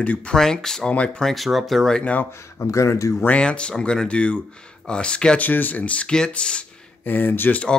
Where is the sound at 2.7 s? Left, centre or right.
Left.